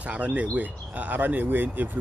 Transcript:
Run away, run away every.